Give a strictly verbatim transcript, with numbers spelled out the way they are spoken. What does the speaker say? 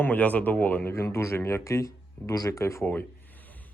Я задоволений, він дуже м'який, дуже кайфовий.